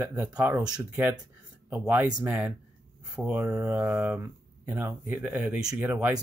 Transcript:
That Paroh should get a wise man for, they should get a wise